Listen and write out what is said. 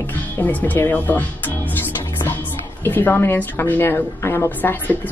In this material, but it's just too expensive. If you follow me on Instagram, you know I am obsessed with this.